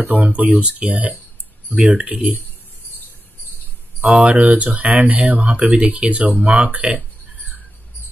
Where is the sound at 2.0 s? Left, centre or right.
Centre.